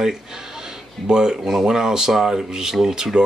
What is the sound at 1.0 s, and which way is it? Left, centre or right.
Speech, right.